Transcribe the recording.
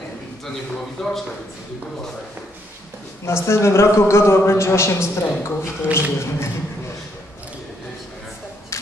To nie było widoczne, więc to nie było takie. W następnym roku godło będzie 8 stronków, to już wiemy.